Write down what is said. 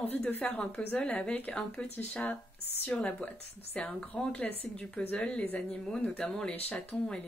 Envie de faire un puzzle avec un petit chat sur la boîte. C'est un grand classique du puzzle, les animaux, notamment les chatons et